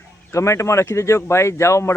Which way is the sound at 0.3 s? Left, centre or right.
Left.